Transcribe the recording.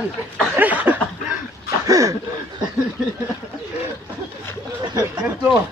جبته.